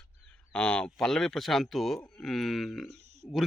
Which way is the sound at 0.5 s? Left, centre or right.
Centre.